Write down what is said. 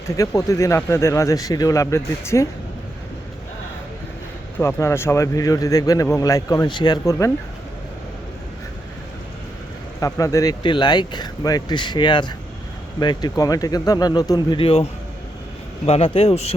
থেকে প্রতিদিন আপনাদের মাঝে শিডিউল আপডেট দিচ্ছি। তো আপনারা সবাই ভিডিওটি দেখবেন এবং like, comment, share করবেন। আপনাদের একটি লাইক বা একটি শেয়ার বা একটি কমেন্টে কিন্তু আমরা নতুন ভিডিও বানাতে উৎসাহ।